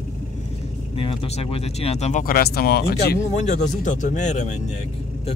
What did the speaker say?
Németországban, hogy csináltam, vakaráztam a Inkább mondjad az utat, hogy merre menjek. Te.